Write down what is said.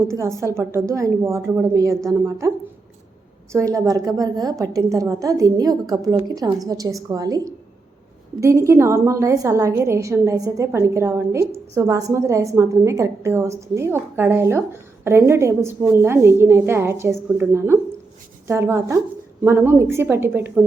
స్మూత్గా అస్సలు పట్టొద్దు and water కూడా వేయొద్దు అనమాట. సో ఇలా బరక బరకగా పట్టిన తర్వాత దీన్ని ఒక కప్పులోకి ట్రాన్స్ఫర్ చేసుకోవాలి. దీనికి నార్మల్ రైస్ అలాగే రేషన్ రైస్ అయితే పనికిరావండి. సో బాస్మతి రైస్ మాత్రమే కరెక్ట్గా వస్తుంది. ఒక కడాయిలో 2 టేబుల్ స్పూన్ల నెయ్యిని అయితే యాడ్ చేసుకుంటున్నాను. తర్వాత మనము మిక్సీ పట్టి పెట్టుకున్న